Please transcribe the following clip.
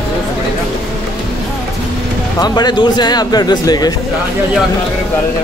हम बड़े दूर से आए हैं आपका एड्रेस लेके।